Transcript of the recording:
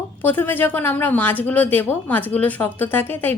প্রথমে যখন আমরা মাছগুলো দেব, মাছগুলো শক্ত থাকে, তাই।